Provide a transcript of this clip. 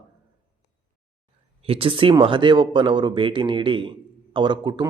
ಎಚ್.ಸಿ. ಮಹದೇವಪ್ಪನವರು ಭೇಟಿ ನೀಡಿ ಅವರ ಕುಟುಂಬ.